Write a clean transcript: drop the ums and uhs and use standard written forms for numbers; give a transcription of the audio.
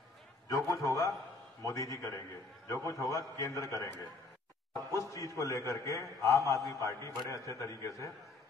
जो कुछ होगा मोदी जी करेंगे, जो कुछ होगा केंद्र करेंगे। उस चीज को लेकर के आम आदमी पार्टी बड़े अच्छे तरीके से।